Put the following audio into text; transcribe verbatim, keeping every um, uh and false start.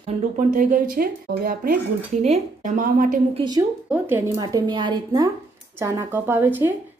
ઠંડુ પણ થઈ ગયું છે. હવે આપણે ગુલ્ફીને જમાવવા માટે મૂકીશું. તો તેની માટે મેં આ રીતના ચાના કપ આવે છે.